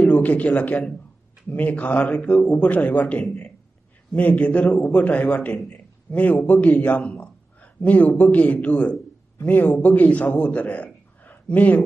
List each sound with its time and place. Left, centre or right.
0.0 s a man's voice: left
5.7 s a sound: left
6.4 s a man's voice: left
7.0 s a man's voice: centre
7.6 s a sound: left
8.2 s a man's voice: left